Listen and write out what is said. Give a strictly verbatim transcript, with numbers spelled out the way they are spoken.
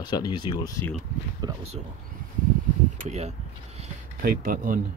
I had to use the old seal, but that was all. Put your pipe back on.